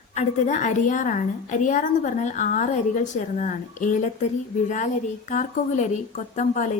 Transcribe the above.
അടുത്തത് അരിയാറാണ്. അരിയാറെന്ന് പറഞ്ഞാൽ 6 അരികൾ ചേർന്നതാണ്. ഏലത്തരി, വിഴാലരി, കാർക്കോകുലരി, കൊത്തമ്പാലരി,